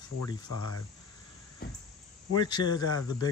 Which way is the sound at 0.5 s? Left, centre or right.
Right.